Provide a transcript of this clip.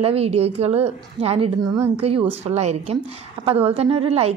വീഡിയോകൾ ഞാനിടുന്നത് നിങ്ങൾക്ക് യൂസ്ഫുള്ളായിരിക്കും. അപ്പോൾ അതുപോലെ തന്നെ ഒരു ലൈക്ക്.